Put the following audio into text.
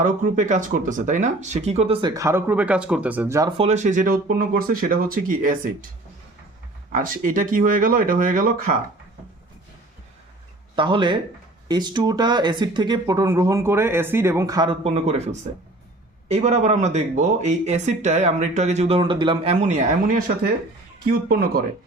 ক্ষারক রূপে কাজ করতেছে, তাই না? সে কি করতেছে? ক্ষারক রূপে কাজ করতেছে, যার ফলে সে যেটা উৎপন্ন করছে সেটা হচ্ছে কি অ্যাসিড। আর এটা কি হয়ে গেল? এটা হয়ে গেল ক্ষার। তাহলে H2টা অ্যাসিড থেকে প্রোটন গ্রহণ করে অ্যাসিড এবং ক্ষার উৎপন্ন করে ফেলছে। এইবার আবার আমরা দেখব এই অ্যাসিডটায় আমরা একটু আগে যে উদাহরণটা দিলাম অ্যামোনিয়া, অ্যামোনিয়ার সাথে কি উৎপন্ন করে?